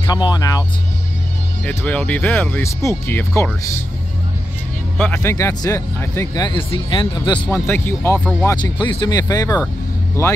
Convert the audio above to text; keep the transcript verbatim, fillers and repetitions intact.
Come on out. It will be very spooky, of course. But I think that's it. I think that is the end of this one. Thank you all for watching. Please do me a favor. Like.